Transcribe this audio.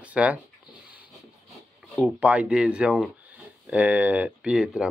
Certo? O pai deles é um Pietrain.